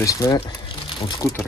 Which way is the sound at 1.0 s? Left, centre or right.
Centre.